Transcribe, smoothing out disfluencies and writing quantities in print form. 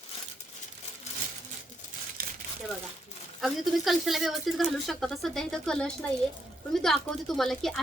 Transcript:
हे बघा, अगदी तुम्ही कलशाला व्यवस्थित घालू शकता. तर सध्या इथं कलश नाहीये, पण मी दाखवते तुम्हाला की.